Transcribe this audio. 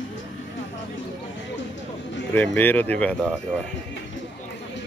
Primeira de verdade, ó.